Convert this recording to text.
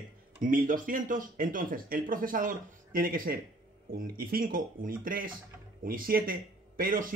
1200, entonces el procesador tiene que ser un i5, un i3, un i7, pero